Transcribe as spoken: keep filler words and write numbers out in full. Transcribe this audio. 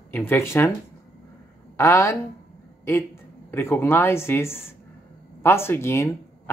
infection, and it recognizes pathogen.